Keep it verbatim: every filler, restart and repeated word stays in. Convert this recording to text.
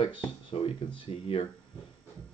So you can see here.